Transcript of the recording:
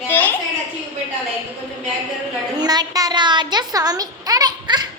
నటరాజ స్వామి. అరే.